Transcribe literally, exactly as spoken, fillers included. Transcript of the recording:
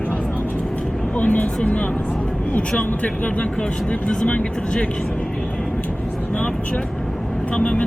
Ondan sonra uçağımı tekrardan karşılayıp ne zaman getirecek? Ne yapacak? Tam emin.